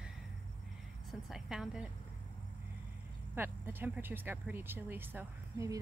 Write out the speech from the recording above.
Since I found it. But the temperatures got pretty chilly, so maybe